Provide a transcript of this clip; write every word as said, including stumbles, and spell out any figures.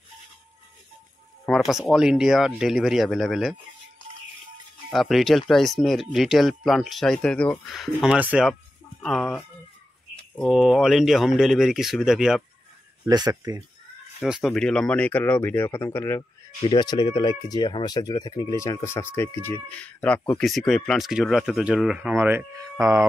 हमारे पास all India delivery available है। आप रिटेल प्राइस में रिटेल प्लांट चाहते हैं तो हमारे से आप आ, वो all India home delivery की सुविधा भी आप ले सकते हैं। दोस्तों वीडियो लंबा नहीं कर रहा हूँ, वीडियो ख़त्म कर रहा हूँ। वीडियो अच्छा लगे तो लाइक कीजिए, हमारे साथ जुड़े रहने के लिए चैनल को सब्सक्राइब कीजिए। और आपको किसी को ये प्लांट्स की ज़रूरत है तो ज़रूर हमारे आ,